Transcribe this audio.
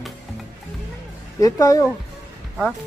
Dito tayo. Ha?